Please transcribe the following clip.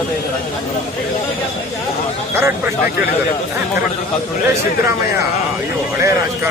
Correct ಪ್ರಶ್ನೆ ಕೇಳಿದ್ದಾರೆ. ಸಿದ್ದರಾಮಯ್ಯ, ಅಯ್ಯೋ, ಹಳೆ ರಾಜಕಾರಣ.